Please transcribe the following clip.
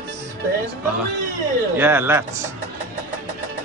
Spin the wheel! Yeah, let's.